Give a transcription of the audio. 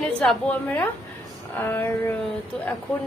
যাব আমরা। আর তো এখন।